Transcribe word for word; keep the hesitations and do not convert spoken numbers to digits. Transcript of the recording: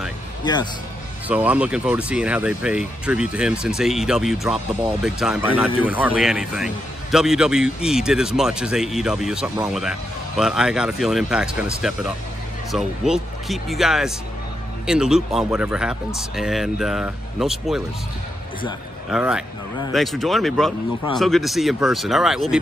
Yes. So I'm looking forward to seeing how they pay tribute to him, since A E W dropped the ball big time by not doing hardly anything. W W E did as much as A E W. Something wrong with that. But I got a feeling Impact's gonna step it up. So we'll keep you guys in the loop on whatever happens, and uh, no spoilers. Exactly. All right. All right. Thanks for joining me, brother. No problem. So good to see you in person. All right. We'll be